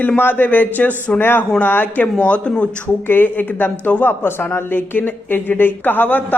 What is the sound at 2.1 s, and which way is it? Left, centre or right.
Speech, left.